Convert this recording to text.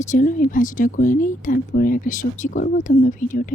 চলো এই ভাজাটা করে নিই, তারপরে একটা সবজি করবো। তোমরা ভিডিওটা।